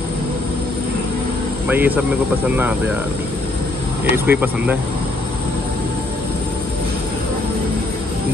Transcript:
भाई ये सब मेरे को पसंद ना आते यार, ये इसको ही पसंद है।